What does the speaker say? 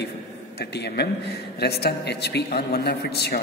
30 mm rest on HP on one of its.